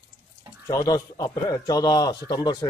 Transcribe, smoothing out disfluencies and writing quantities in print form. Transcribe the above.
14 सितंबर से।